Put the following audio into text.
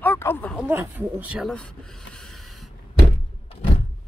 Ook altijd handig voor onszelf.